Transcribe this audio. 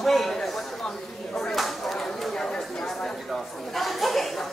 Wait.